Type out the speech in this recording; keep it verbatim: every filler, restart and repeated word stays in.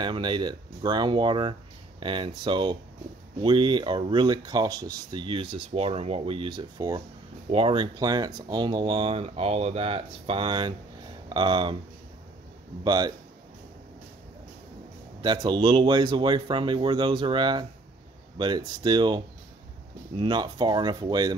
Contaminated groundwater, and so we are really cautious to use this water and what we use it for. Watering plants on the lawn, all of that's fine, um, but that's a little ways away from me where those are at, but it's still not far enough away to